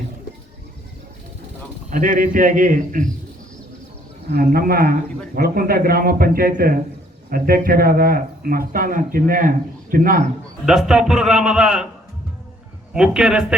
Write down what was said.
ಅದೇ ರೀತಿಯಾಗಿ ನಮ್ಮ ಹೊಳಕುಂದ ಗ್ರಾಮ ಪಂಚಾಯತ್ ಅಧ್ಯಕ್ಷರಾದ ಮಸ್ತಾನ ಚಿನ್ನ. ದಸ್ತಾಪುರ ಗ್ರಾಮದ ಮುಖ್ಯ ರಸ್ತೆ.